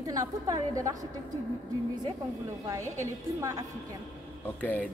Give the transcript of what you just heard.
Maintenant, pour parler de l'architecture du musée, comme vous le voyez, elle est purement africaine. Ok.